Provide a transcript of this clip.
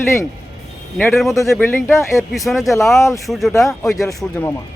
Building, নেটের মধ্যে যে বিল্ডিংটা, এর পিছনে যে লাল সূর্যটা, ওই যে সূর্য মামা।